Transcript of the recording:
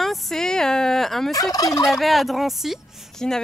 C'est un monsieur qui l'avait à Drancy, qui n'avait